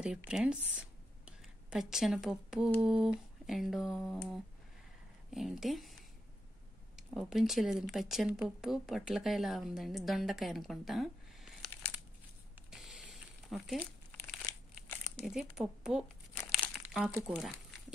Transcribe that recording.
Friends, పచ్చెనపప్పు and ఏంటి open చేయలేదు. పచ్చెనపప్పు పొట్లకాయలా ఉందండి, దొండకాయ అనుకుంటా. ఓకే, ఇది పప్పు ఆకుకూర.